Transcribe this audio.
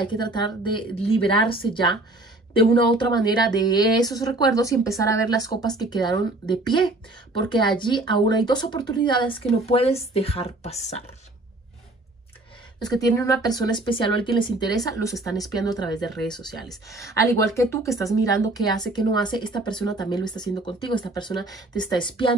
Hay que tratar de liberarse ya de una u otra manera de esos recuerdos y empezar a ver las copas que quedaron de pie, porque allí aún hay dos oportunidades que no puedes dejar pasar. Los que tienen una persona especial o alguien les interesa, los están espiando a través de redes sociales. Al igual que tú que estás mirando qué hace, qué no hace, esta persona también lo está haciendo contigo. Esta persona te está espiando.